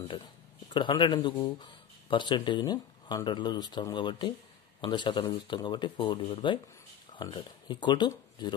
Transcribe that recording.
100. ఇక్కడ 100 ఎందుకు? పర్సంటేజ్ని 100లో చూస్తాం కాబట్టి, 100% చూస్తాం కాబట్టి 4 divide by 100 equal to 0.